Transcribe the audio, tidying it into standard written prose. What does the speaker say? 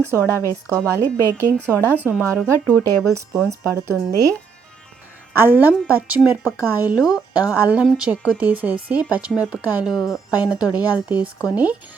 Soda వేసుకోవాలి. Baking soda సుమారుగా 2 table spoons పడుతుంది. అల్లం పచ్చిమిరపకాయలు, అల్లం చెక్కు తీసేసి పచ్చిమిరపకాయలు పైన తొడియాలు తీసుకొని.